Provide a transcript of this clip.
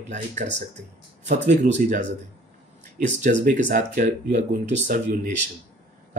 Apply कर सकते हैं। फतवे की रू से इजाज़त है, इस जज्बे के साथ कि you are going to serve your nation।